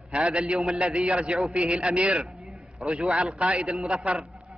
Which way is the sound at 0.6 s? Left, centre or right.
Centre.